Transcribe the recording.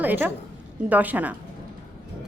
এটা 10 আনা।